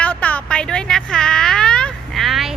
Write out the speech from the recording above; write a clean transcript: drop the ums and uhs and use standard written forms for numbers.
เราต่อไปด้วยนะคะ